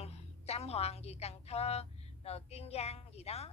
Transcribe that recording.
Sam Hoàng gì Cần Thơ, rồi Kiên Giang gì đó.